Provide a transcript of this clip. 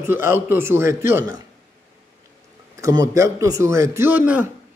Autosugestiona. Como te autosugestiona,